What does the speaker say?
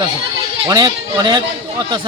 অনেক অনেক অত্যাচার।